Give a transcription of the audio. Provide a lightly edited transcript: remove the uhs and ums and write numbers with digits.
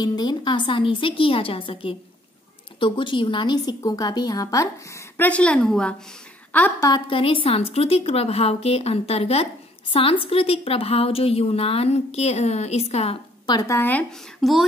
लेन then आसानी से किया जा सके। तो कुछ यूनानी सिक्कों का भी यहाँ पर प्रचलन हुआ। अब बात करें सांस्कृतिक प्रभाव के अंतर्गत, सांस्कृतिक प्रभाव जो यूनान के इसका पड़ता है वो।